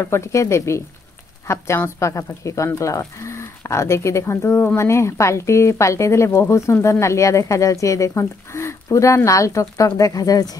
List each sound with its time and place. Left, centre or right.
0.0 s a woman's voice: left